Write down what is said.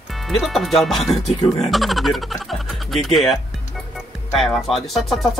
Ini tuh terjal banget tikungannya, anjir. GG ya. Kayak langsung aja set set set.